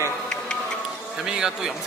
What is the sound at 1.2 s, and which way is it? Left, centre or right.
Speech, centre.